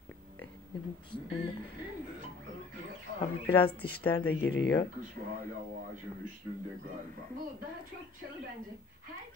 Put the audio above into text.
Üstünde. Hafif biraz dişler de giriyor. Kısmı hala o ağacın üstünde galiba. Bu daha çok çalı bence. Her